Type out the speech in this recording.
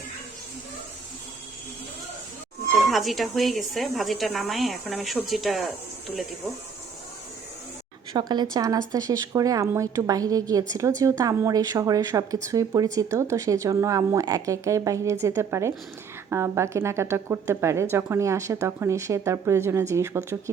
তো ভাজিটা হয়ে গেছে, ভাজিটা নামায় এখন আমি সবজিটা তুলে দিব। সকালে চা নাস্তা শেষ করে আম্মু একটু বাইরে গিয়েছিল। যেহেতু আম্মুর এই শহরের সব কিছুই পরিচিত, তো সেই জন্য আম্মু একা একাই বাইরে যেতে পারে বা কেনাকাটা করতে পারে। যখনই আসে তখনই সে তার প্রয়োজনীয় জিনিসপত্র।